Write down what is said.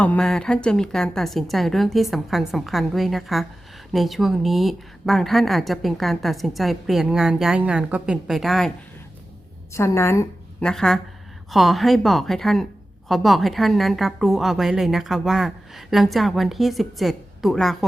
ต่อมาท่านจะมีการตัดสินใจเรื่องที่สำคัญสำคัญด้วยนะคะ ในช่วงนี้บางท่านอาจจะเป็นการตัดสินใจเปลี่ยนงานย้ายงานก็เป็นไปได้ ฉะนั้นนะคะ ขอบอกให้ท่านนั้นรับรู้เอาไว้เลยนะคะว่า หลังจากวันที่ 17 ตุลาคม